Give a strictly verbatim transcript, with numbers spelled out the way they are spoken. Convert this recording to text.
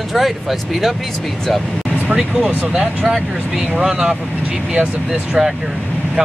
Right. If I speed up, he speeds up. It's pretty cool. So that tractor is being run off of the G P S of this tractor.